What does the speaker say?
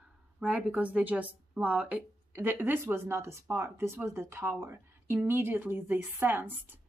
Right? Because they just, wow, this was not a spark. This was the tower. Immediately they sensed.